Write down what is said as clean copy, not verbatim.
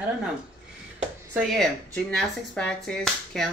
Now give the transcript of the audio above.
I don't know. So yeah, gymnastics practice.